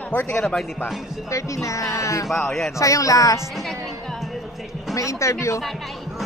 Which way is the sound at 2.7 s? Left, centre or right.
Left.